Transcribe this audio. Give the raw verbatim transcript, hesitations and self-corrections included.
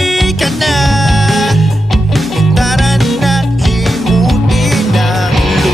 Ka na, tara na't limutin ang.